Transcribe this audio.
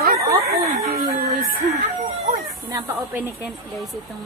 Apple juice. Pinapa-open ni Kent, guys, itong